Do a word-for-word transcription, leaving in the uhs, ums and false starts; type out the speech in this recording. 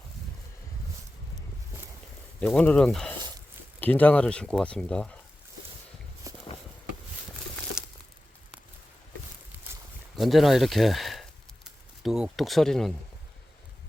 예, 오늘은 긴 장화를 신고 왔습니다. 언제나 이렇게 뚝뚝 소리는.